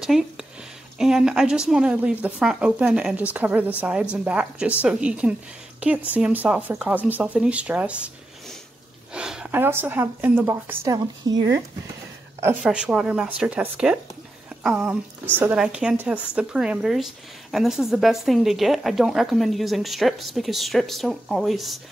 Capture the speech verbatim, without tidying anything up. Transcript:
Tank. And I just want to leave the front open and just cover the sides and back just so he can can't see himself or cause himself any stress. I also have in the box down here a freshwater master test kit, um, so that I can test the parameters. And this is the best thing to get. I don't recommend using strips because strips don't always